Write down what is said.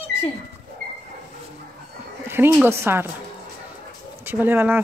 Ringo Starr. Ci voleva la